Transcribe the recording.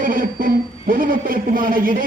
பொதுமக்களுக்குமான.